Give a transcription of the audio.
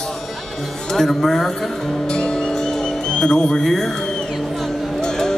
In America and over here.